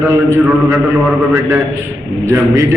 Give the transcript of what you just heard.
నుంచి 2 గంటల వరకు పెట్టిన మీటింగ్.